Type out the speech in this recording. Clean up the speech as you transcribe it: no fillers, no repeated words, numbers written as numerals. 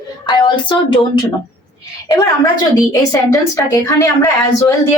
I also don't know. এবার আমরা যদি এই সেন্টেন্সটাকে এখানে আমরা অ্যাজ ওয়েল দিয়ে